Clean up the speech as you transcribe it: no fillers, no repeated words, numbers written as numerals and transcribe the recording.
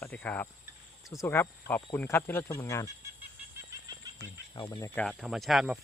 วัสดีครับ สู้ๆครับ ขอบคุณครับที่รับชมผลงาน เอาบรรยากาศธรรมชาติมา